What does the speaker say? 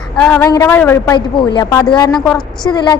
ഭയങ്കര വഴുവഴുപ്പായിട്ട് പോവില്ല. അപ്പോൾ അത് കാരണം കുറച്ച് ഇതിലാക്കി.